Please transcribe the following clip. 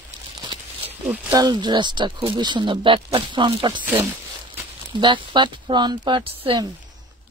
Total ড্রেসটা খুবই সুন্দর। Back part front part same, back part front part same.